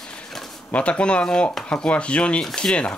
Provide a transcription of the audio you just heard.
またこの箱は非常に綺麗な箱。